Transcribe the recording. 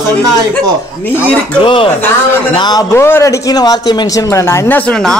சொன்னா இப்போ நீ ப்ரோ, நான் போர் அடிக்குன்னு வார்த்தையை மென்ஷன் பண்ண. நான் என்ன சொன்னேன்னா,